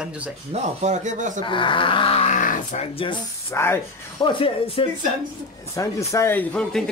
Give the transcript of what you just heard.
30歳。 Não, para que vai essa pergunta? Ah, 30歳。Ô, 30歳, ele falou que tem.